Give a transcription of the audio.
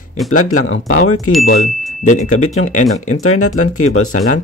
I-plug lang ang power cable, then ikabit yung end ng internet LAN cable sa LAN.